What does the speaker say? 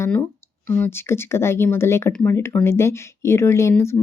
ನಾನು ಚಿಕ್ಕ ಚಿಕ್ಕದಾಗಿ ಮೊದಲೇ ಕಟ್ ಮಾಡಿಟ್ಕೊಂಡಿದ್ದೆ. ಈರುಳ್ಳಿಯನ್ನು.